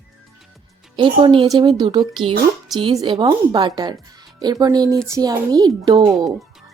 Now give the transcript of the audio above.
এরপর নিয়েছি আমি দুটো কিউব চিজ এবং বাটার। এরপর নিয়ে নিচ্ছি আমি ডো.